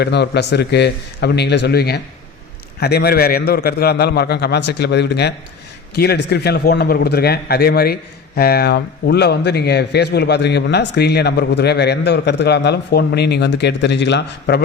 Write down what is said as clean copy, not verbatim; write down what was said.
இருந்தால் ஒரு ப்ளஸ் இருக்குது அப்படின்னு நீங்களே சொல்லுவீங்க. அதே மாதிரி வேறு எந்த ஒரு கருத்துக்களாக இருந்தாலும் மறக்காம கமெண்ட் செக்ஷனில் பதிவிடுங்க. கீழே டிஸ்கிரிப்ஷனில் ஃபோன் நம்பர் கொடுத்துருக்கேன். அதே மாதிரி உள்ளே வந்து நீங்கள் ஃபேஸ்புக்கில் பார்த்துருக்கீங்க அப்படின்னா ஸ்க்ரீன்லேயே நம்பர் கொடுத்துருக்கேன். வேறு எந்த ஒரு கருத்துக்களாக இருந்தாலும் ஃபோன் பண்ணி நீங்கள் வந்து கேட்டு தெரிஞ்சுக்கலாம்.